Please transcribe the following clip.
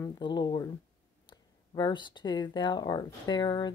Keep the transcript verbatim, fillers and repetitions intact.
The Lord. Verse two, Thou art fairer.